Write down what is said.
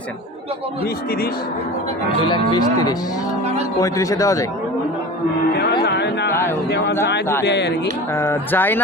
20-30। 2 লাখ 20-30, 35-এ দেওয়া যায়? দেওয়া যায় না, দেওয়া যায় দুটাই আর কি। যায় না।